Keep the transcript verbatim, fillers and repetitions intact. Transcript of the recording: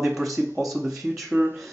They perceive also the future.